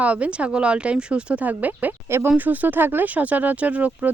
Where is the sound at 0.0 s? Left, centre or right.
Right.